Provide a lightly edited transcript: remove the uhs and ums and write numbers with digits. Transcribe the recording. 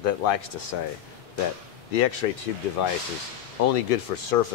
That likes to say that the X-ray tube device is only good for surface.